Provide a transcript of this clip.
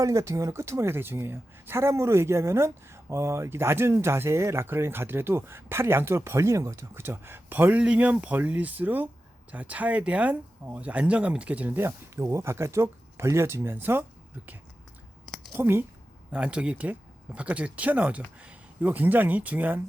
클라이밍 같은 경우는 끄트머리가 되게 중요해요. 사람으로 얘기하면은 이렇게 낮은 자세의 락 클라이밍 가더라도 팔을 양쪽으로 벌리는 거죠. 그죠? 벌리면 벌릴수록 자, 차에 대한 안정감이 느껴지는데요. 요거 바깥쪽 벌려주면서 이렇게 홈이 안쪽이 이렇게 바깥쪽에 튀어나오죠. 이거 굉장히 중요한.